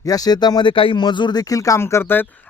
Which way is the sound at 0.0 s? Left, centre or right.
Left.